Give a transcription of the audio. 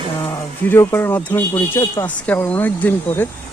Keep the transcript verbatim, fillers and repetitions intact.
Video করার মাধ্যমে পরিচয়। তো আজকে আবার অনেক দিন পরে।